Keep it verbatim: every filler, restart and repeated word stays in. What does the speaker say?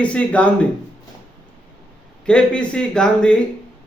C Gandhi, KPC Gandhi.